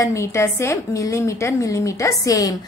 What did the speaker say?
Meter same, millimeter, millimeter same.